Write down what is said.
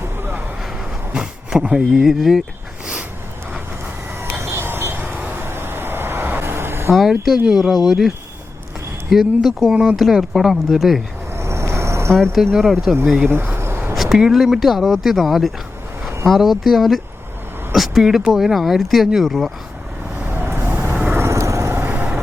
മയിര്. 1500 രൂപ. ഒരു എന്ത് കോണത്തിലെ ഏർപ്പാടാണിത് അല്ലേ? 1500 അടിച്ച് വന്നേക്കുന്നത്. Speed limit 64, 64 speed പോയതിന് 1500 രൂപ.